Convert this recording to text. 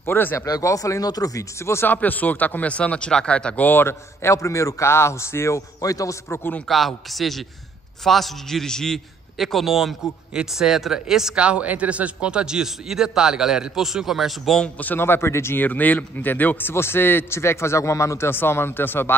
Por exemplo, é igual eu falei no outro vídeo, se você é uma pessoa que está começando a tirar a carta agora, é o primeiro carro seu, ou então você procura um carro que seja fácil de dirigir, econômico, etc. Esse carro é interessante por conta disso. E detalhe, galera, ele possui um comércio bom, você não vai perder dinheiro nele, entendeu? Se você tiver que fazer alguma manutenção, a manutenção é